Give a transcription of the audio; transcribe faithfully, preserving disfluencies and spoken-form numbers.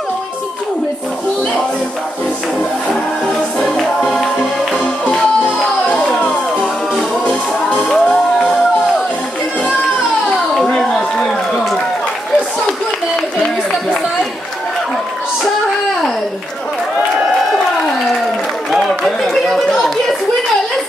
Going to do his split. Whoa! Give it up! Ramos, ladies and gentlemen. You're so good, man. Okay, you step aside. Shahad. Come on. I think we have an obvious winner. Let's